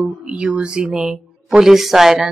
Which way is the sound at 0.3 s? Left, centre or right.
Right.